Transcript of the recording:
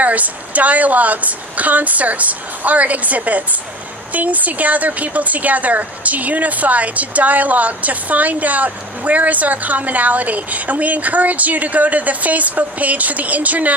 Dialogues, concerts, art exhibits, things to gather people together, to unify, to dialogue, to find out where is our commonality. And we encourage you to go to the Facebook page for the International.